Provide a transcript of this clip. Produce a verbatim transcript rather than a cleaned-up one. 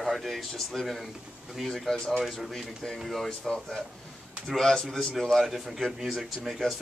Hard days just living, and the music is always a relieving thing. We've always felt that through us, we listen to a lot of different good music to make us